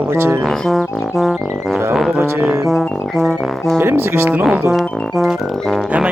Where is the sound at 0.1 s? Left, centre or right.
Right.